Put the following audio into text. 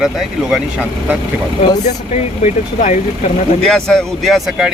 आहे की लोकांनी शांतता ठेवावी. उद्या सकाळी एक बैठक सुद्धा आयोजित करण्यात आली. उद्या सकाळी.